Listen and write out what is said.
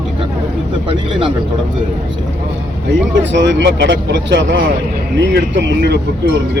காட்டுவோம். இந்த பணிகளை நாங்கள் தொடர்ந்து செய்வோம். 50% கடை குறைச்சாதான் நீங்க எடுத்த முன்னெடுப்புக்கு ஒரு மிக.